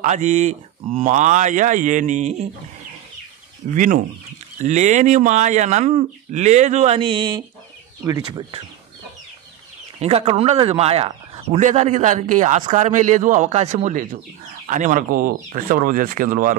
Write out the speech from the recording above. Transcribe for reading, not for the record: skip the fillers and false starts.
అది మాయ ఎని విను, లేని మాయనన్ లేదు అని విడిచిపెట్టు. ఇంకా అక్కడ ఉండదు అది మాయ, ఉండేదానికి దానికి ఆస్కారమే లేదు, అవకాశము లేదు అని మనకు కృష్ణప్రభు దేశికేంద్రుల వారు.